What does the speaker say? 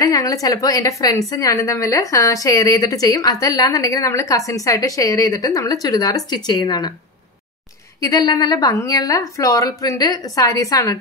ഞങ്ങൾ ചിലപ്പോൾ എന്റെ ഫ്രണ്ട്സ് ഞാനും തമ്മിൽ ഷെയർ ചെയ്തിട്ട് ചെയ്യും. അതല്ലാന്നുണ്ടെങ്കിൽ നമ്മൾ കസിൻസായിട്ട് ഷെയർ ചെയ്തിട്ട് നമ്മൾ ചുരിദാർ സ്റ്റിച്ച് ചെയ്യുന്നതാണ്. ഇതെല്ലാം നല്ല ഭംഗിയുള്ള ഫ്ലോറൽ പ്രിന്റ് സാരീസാണ്.